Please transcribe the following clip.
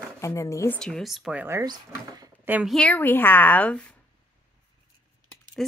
And then these two spoilers. Then here we have, this